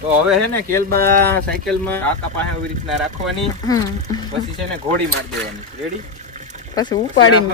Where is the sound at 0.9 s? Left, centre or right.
Right.